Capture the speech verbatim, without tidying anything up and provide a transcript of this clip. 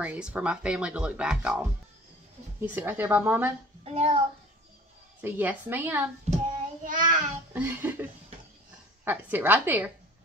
For my family to look back on. You sit right there by Mama? No. Say yes, ma'am. All right, sit right there.